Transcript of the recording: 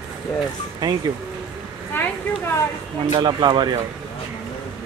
Yes. Thank you. Thank you guys. मंडळ आपला आभारी आहोत.